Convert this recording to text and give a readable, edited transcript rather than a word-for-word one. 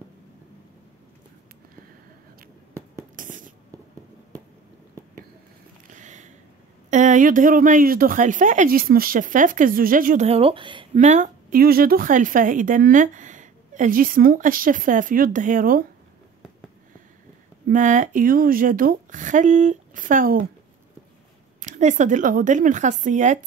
يظهر ما يوجد خلفه. الجسم الشفاف كالزجاج يظهر ما يوجد خلفه. إذن الجسم الشفاف يظهر ما يوجد خلفه، ليس ظل من خاصيات.